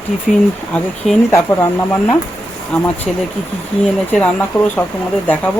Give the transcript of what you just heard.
Tiffin আগে খেয়ে নিই, তারপর রান্না বান্না। আমার ছেলে কী কী কী এনেছে রান্না করবো সব তোমাদের দেখাবো।